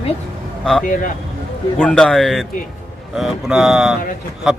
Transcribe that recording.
गुंड आहेत, पुन्हा.